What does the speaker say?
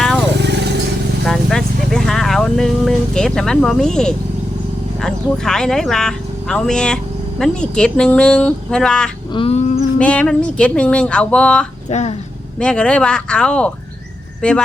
บันไปสิไปหาเอา117แต่มันบ่มี อันผู้ขายเลยว่า เอาแม่ มันมี711เพิ่นว่า อืม แม่มันมี711เอาบ่ จ้า แม่ก็เลยว่าเอาไป